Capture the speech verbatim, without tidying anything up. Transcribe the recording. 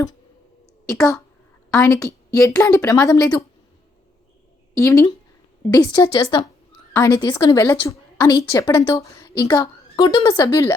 ఇక ఆయనకి ఎట్లాంటి ప్రమాదం లేదు, ఈవినింగ్ డిశ్చార్జ్ చేస్తాం, ఆయన తీసుకుని వెళ్ళొచ్చు అని చెప్పడంతో ఇంకా కుటుంబ సభ్యుల.